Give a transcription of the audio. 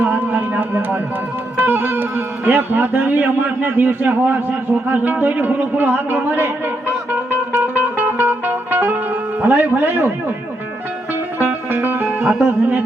હાથ કાઢીને આકલો મારે. એ ભાદરવી અમાસને દિવસે હવા છે સોખા જમતો એને પૂરો પૂરો હાકલો મારે. ભલાયું ભલાયું. આ તો ધને.